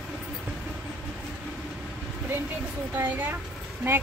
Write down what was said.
Printed suit आएगा। नेक।